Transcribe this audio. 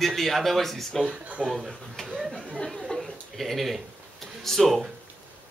Immediately, otherwise it's so cold. Okay, anyway. So,